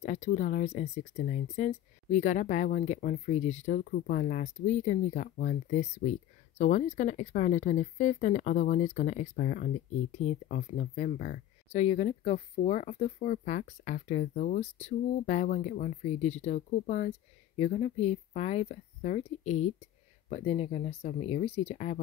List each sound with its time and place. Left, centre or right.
0.0 s speech: left